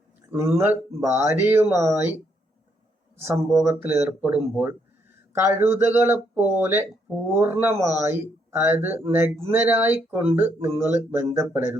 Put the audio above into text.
നിങ്ങൾ ഭാര്യയുമായി സംഭോഗത്തിൽ ഏർപ്പെടുമ്പോൾ കഴുതകളെപ്പോലെ പൂർണ്ണമായി, അതായത് നഗ്നരായിക്കൊണ്ട് നിങ്ങൾ ബന്ധപ്പെടരുത്.